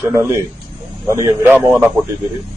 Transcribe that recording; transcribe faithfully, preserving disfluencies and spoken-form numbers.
ನಲ್ಲಿ ನನಗೆ ವಿರಾಮವನ್ನ ಕೊಟ್ಟಿದ್ದೀರಿ.